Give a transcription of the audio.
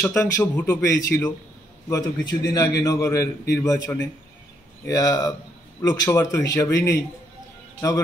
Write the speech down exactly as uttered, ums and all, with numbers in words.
শতাংশ ভোটও পেয়েছিল গত কিছুদিন আগে নগরের নির্বাচনে, লোকসভার তো হিসাবেই নেই। নগর।